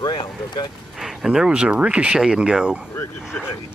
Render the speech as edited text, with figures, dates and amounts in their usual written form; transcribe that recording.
Ground, okay? And there was a ricochet and go. Ricochet.